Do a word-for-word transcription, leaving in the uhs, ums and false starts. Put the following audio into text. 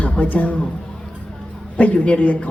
หากว่าเจ้า ไปอยู่ในเรือนของ